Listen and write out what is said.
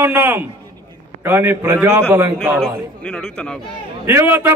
ఉన్నాం, కానీ ప్రజాబలం కావాలి. నేను అడుగుతాను. యువత.